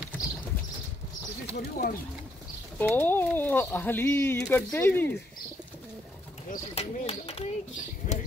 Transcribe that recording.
This is for you, Ali. Oh, Ali, you got babies. Yes,